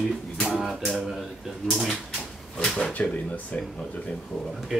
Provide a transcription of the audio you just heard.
The grooming. Also, I check the inner sac, not just lymph hole. Okay.